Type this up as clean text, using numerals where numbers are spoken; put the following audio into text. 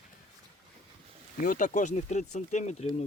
І отак кожних 30 см, ну,